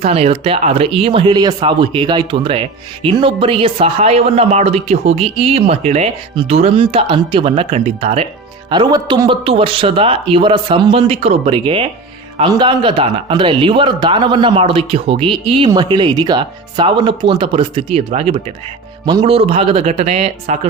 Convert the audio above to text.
ಸ್ಥಾನ ಇರುತ್ತೆ. ಆದರೆ ಈ ಮಹಿಳೆಯ ಸಾವು ಹೇಗಾಯ್ತು ಅಂದ್ರೆ, ಇನ್ನೊಬ್ಬರಿಗೆ ಸಹಾಯವನ್ನ ಮಾಡೋದಕ್ಕೆ ಹೋಗಿ ಈ ಮಹಿಳೆ ದುರಂತ ಅಂತ್ಯವನ್ನ ಕಂಡಿದ್ದಾರೆ. 69 ವರ್ಷದ ಇವರ ಸಂಬಂಧಿಕರೊಬ್ಬರಿಗೆ ಅಂಗಾಂಗ ದಾನ ಅಂದ್ರೆ ಲಿವರ್ ದಾನವನ್ನ ಮಾಡೋದಕ್ಕೆ ಹೋಗಿ ಈ ಮಹಿಳೆ ಇದೀಗ ಸಾವನ್ನಪ್ಪುವಂತ ಪರಿಸ್ಥಿತಿ ಎದುರಾಗಿ ಬಿಟ್ಟಿದೆ. ಮಂಗಳೂರು ಭಾಗದ ಘಟನೆ ಸಾಕಷ್ಟು.